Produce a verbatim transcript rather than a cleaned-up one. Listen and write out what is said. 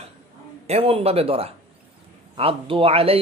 এমনভাবে ধরা। আদ্দু আলাই।